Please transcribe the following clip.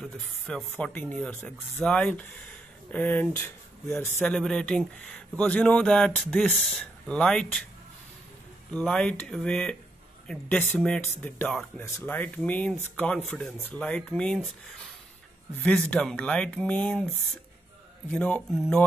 The 14 years exile, and we are celebrating because you know that this light way decimates the darkness. Light means confidence, light means wisdom, light means, you know, knowledge.